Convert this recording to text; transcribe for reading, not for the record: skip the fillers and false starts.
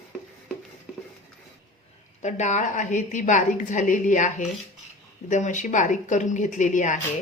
तर डाळ आहे ती बारीक झालेली आहे, एकदम अशी बारीक करून घेतलेली आहे.